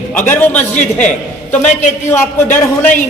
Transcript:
अगर वो मस्जिद है तो मैं कहती हूँ आपको डर होना ही।